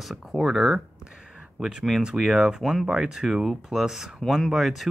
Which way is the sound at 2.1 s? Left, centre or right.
Centre.